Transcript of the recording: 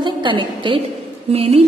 They connected many.